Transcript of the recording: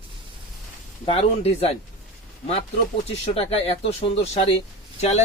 দারুণ ডিজাইন, মাত্র 2500 টাকা এত সুন্দর শাড়ি। চ্যালেঞ্জ।